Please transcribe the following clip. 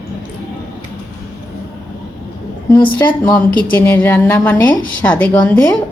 নুসরাত মম কিচেনের রান্না মানে স্বাদে গন্ধে।